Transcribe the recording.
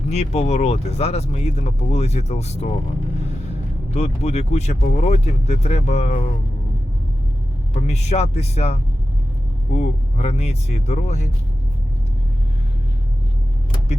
Одні повороти. Зараз ми їдемо по вулиці Толстого. Тут буде куча поворотів, де треба поміщатися у границі дороги.